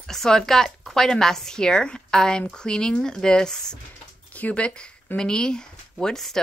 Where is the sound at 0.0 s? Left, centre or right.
Centre.